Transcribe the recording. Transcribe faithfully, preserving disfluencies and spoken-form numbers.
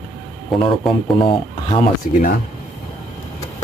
কোনো রকম কোনো হাম আছে কিনা।